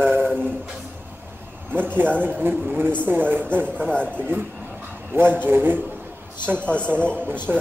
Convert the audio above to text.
Markii aanan guulaysan waayey, dalka kama aan tegin, waan joogay 5-taas sano bulshada.